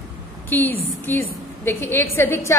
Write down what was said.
Keys, keys देखिए एक से अधिक।